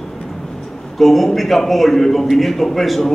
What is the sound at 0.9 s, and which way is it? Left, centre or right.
A man's voice, centre.